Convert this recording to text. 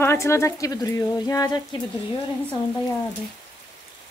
Açılacak gibi duruyor, yağacak gibi duruyor. En sonunda yağdı.